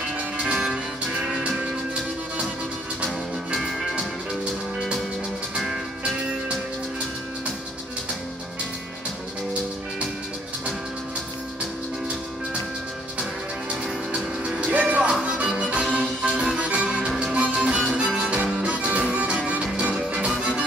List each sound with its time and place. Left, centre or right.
3.5 s music: centre
5.6 s music: centre
14.1 s music: centre
14.7 s music: right; by 16.5 s centre
16.5 s music: right